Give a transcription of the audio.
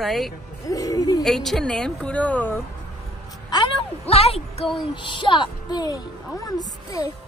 Right? H&M, puro. I don't like going shopping. I want to stay.